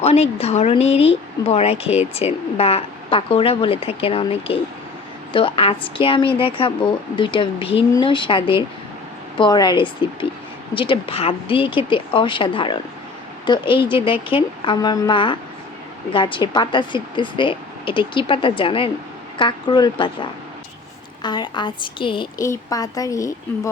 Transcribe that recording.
অনেক ধরনেরই বড়া খেয়েছেন বা পাকোড়া বলে থাকেন অনেকেই। তো আজকে আমি দেখাবো দুইটা ভিন্ন স্বাদের বড়া রেসিপি, যেটা ভাত দিয়ে খেতে অসাধারণ। তো এই যে দেখেন আমার মা গাছের পাতা ছিঁড়তেছে। এটা কি পাতা জানেন? কাঁকরোল পাতা। আর আজকে এই পাতারই।